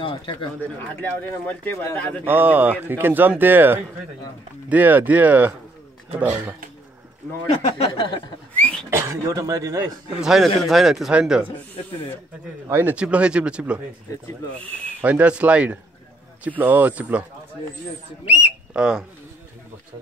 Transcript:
हातले आउँदैन, मैले त्यही भएर आज। You can jump there. There, there. एउटा मलाई दिनु है। त्यो छैन, त्यो छैन, त्यो छैन, त्यो होइन। चिप्लो खै, चिप्लो, चिप्लो होइन, that slide. चिप्लो, अँ, चिप्लो, अँ।